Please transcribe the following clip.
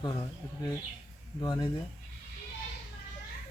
হয়, এদিকে দোকানে দিয়ে।